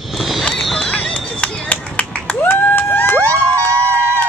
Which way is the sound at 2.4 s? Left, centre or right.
Left.